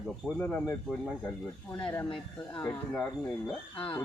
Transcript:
புனரமைப்புன்னு தான் கல்வெட்டு. புனரமைப்பு. கட்டினார்னு இல்லை.